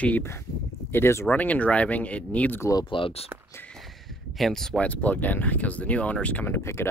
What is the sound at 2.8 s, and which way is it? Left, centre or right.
Speech, left.